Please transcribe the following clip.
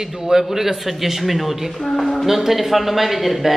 Due, pure che sono 10 minuti. Non te ne fanno mai vedere bene.